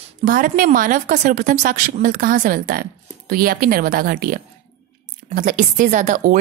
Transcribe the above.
भारत में मानव का सर्वप्रथम साक्ष्य कहाँ से मिलता है? तो ये आपकी नर्मदा घाटी है। मतलब इससे ज्यादा ओल्ड।